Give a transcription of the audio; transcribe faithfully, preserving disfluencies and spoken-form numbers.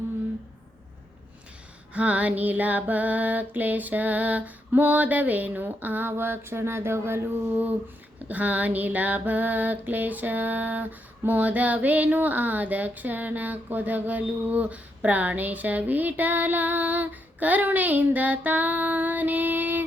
ಹಾನಿ ಲಾಭ ಕ್ಲೇಶ ಮೋದವೇನು ಆವ ಕ್ಷಣದೊಗಲು. ಹಾನಿ ಲಾಭ ಕ್ಲೇಶ ಮೋದವೇನು ಆದ ಕ್ಷಣ ಕೊದಗಲು. ಪ್ರಾಣೇಶ ವಿಠಲ ಕರುಣೆಯಿಂದ ತಾನೇ.